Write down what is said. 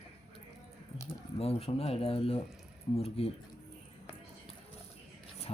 মাংস না, এটা হলো মুরগির।